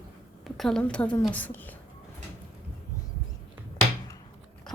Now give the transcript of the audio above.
Bakalım tadı nasıl.